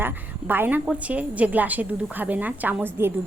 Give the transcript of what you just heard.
বায়না করছে যে গ্লাসে দুধু খাবে না, চামচ দিয়ে দুধ।